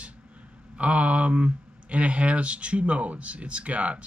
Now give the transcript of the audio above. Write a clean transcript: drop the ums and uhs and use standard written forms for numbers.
And it has two modes. It's got